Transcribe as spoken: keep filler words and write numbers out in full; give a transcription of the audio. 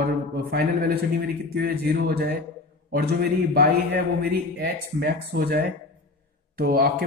और final velocity मेरी कितनी हो जाए, जीरो हो जाए, और जो मेरी बाई है वो मेरी एच मैक्स हो जाए, तो आपके।